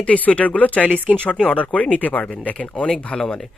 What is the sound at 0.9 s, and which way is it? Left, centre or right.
Speech, right.